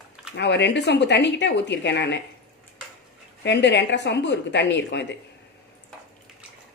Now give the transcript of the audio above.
நான் ஒரு 2 சொம்பு தண்ணிக்கிட்டே ஊற்றிருக்கேன். நான் 2-2.5 சொம்பு இருக்குது தண்ணி இருக்கும் இது.